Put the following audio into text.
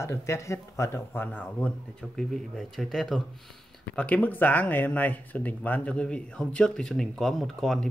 Được test hết, hoạt động hoàn hảo luôn để cho quý vị về chơi test thôi. Và cái mức giá ngày hôm nay Xuân Đình bán cho quý vị, hôm trước thì Xuân Đình có một con thì.